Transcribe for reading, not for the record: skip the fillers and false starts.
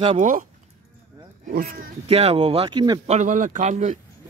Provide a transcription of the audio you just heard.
था वो उस क्या वो वाकई में पर वाला खाल।